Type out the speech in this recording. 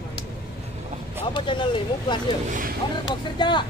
Apa channel ni? Muklas ya? Owner Boxer, Cak.